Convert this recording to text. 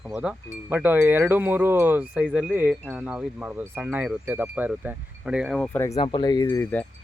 But 2-3 ಸೈಜಲ್ಲಿ ನಾವು ಇದು ಮಾಡ್ಬೋದು. ಸಣ್ಣ ಇರುತ್ತೆ, ದಪ್ಪ ಇರುತ್ತೆ. ನೋಡಿ, ಫಾರ್ ಎಕ್ಸಾಂಪಲ್ ಇದು ಇದೆ.